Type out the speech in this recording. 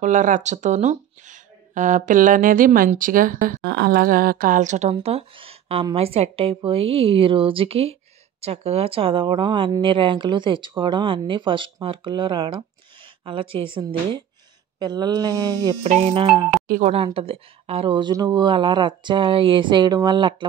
పుల్ల రచ్చతోనూ పిల్ల అనేది మంచిగా అలాగా కాల్చడంతో ఆ అమ్మాయి సెట్ అయిపోయి ఈ రోజుకి చక్కగా చదవడం, అన్ని ర్యాంకులు తెచ్చుకోవడం, అన్నీ ఫస్ట్ మార్కుల్లో రావడం అలా చేసింది. పిల్లల్ని ఎప్పుడైనా కూడా అంటది, ఆ రోజు నువ్వు అలా రచ్చ వేసేయడం వల్ల అట్లా.